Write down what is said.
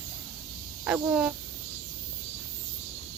아이고.